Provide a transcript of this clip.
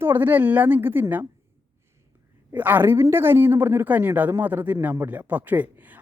തോട്ടത്തിലെല്ലാം നിങ്ങൾക്ക് തിന്നാം. അറിവിന്റെ കനി എന്ന് പറഞ്ഞൊരു കനിയുണ്ട്, അത് മാത്രം തിന്നാൻ പാടില്ല. പക്ഷേ